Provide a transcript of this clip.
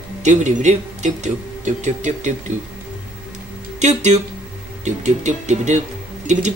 Doop doop doop doop doop doop doop doop doop doop. Doop doop. Doop doop doop doop doop. Doop doop.